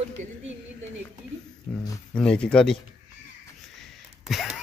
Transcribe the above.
Ne ki ka di.